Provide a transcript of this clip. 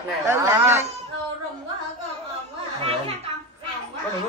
Nè. Tự làm. Rùng quá hả con? Ồn quá hả? Con đừng.